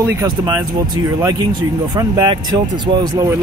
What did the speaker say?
Fully customizable to your liking, so you can go front and back, tilt, as well as lower.